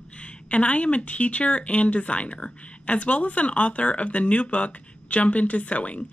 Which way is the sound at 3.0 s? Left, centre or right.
Left.